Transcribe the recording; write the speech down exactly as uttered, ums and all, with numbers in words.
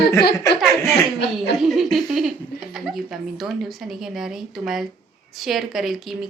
टाकणार आहे मी. गिफ्ट आम्ही दोन दिवसांनी घेणार आहे. तुम्हाला शेअर करेल की मी.